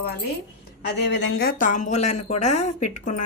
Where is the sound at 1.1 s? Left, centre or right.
Left.